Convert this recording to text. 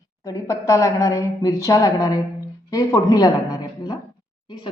कढीपत्ता लागणार आहे, मिरच्या लागणार आहेत, हे फोडणीला लागणार आहे आपल्याला. हे.